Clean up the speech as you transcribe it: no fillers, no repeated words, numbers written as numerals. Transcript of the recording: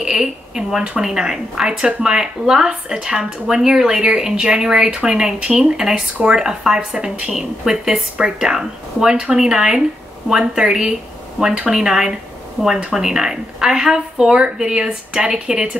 And 129. I took my last attempt 1 year later in January 2019 and I scored a 517 with this breakdown. 129, 130, 129, 129. I have 4 videos dedicated to